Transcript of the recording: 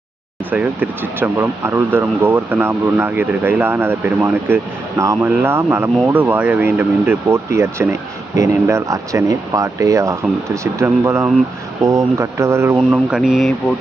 செயல் திருச்சிற்றம்பலம். அருள் தரும் கோவர்த்தனாம்புனாகிய திரு கைலாநாத பெருமானுக்கு நாமெல்லாம் நலமோடு வாழ வேண்டும் என்று போற்றி அர்ச்சனை. ஏனென்றால் அர்ச்சனை பாட்டே ஆகும். திருச்சிற்றம்பலம். ஓம் கற்றவர்கள் உண்ணும் கனியே போற்றி.